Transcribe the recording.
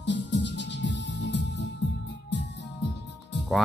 Quá.